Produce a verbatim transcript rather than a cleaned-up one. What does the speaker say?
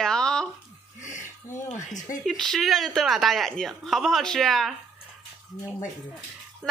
啊！哎呦我这一吃上就瞪俩大眼睛，好不好吃？你美的。